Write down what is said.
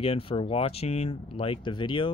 Again for watching, like the video.